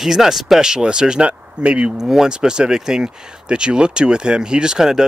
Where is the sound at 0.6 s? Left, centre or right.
Right.